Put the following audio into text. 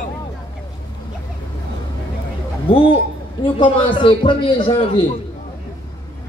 Bu ñu commencé 1er janvier.